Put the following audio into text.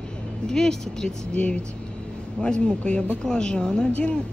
239. Возьму-ка я баклажан один.